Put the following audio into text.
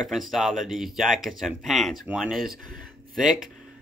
Different style of these jackets and pants. One is thick.